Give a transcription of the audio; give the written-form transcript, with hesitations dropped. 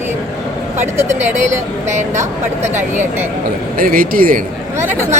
പഠിത്തത്തിന്റെ ഇടയിൽ വേണ്ട, പഠിത്തം കഴിയട്ടെ. അതെ, അതിന് വെയിറ്റ് ചെയ്തതാണ്. വരട്ടെ.